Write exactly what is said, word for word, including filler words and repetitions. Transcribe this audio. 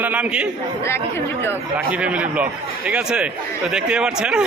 আপনার নাম কি? Rakhi family blog. Rakhi family blog, ঠিক আছে। তো দেখতেই পাচ্ছেন।